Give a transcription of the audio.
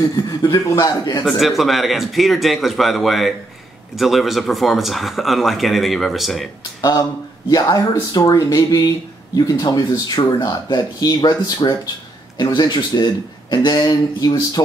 The diplomatic answer. The diplomatic answer. Peter Dinklage, by the way, delivers a performance unlike anything you've ever seen. Yeah, I heard a story, and maybe you can tell me if this is true or not, that he read the script and was interested, and then he was told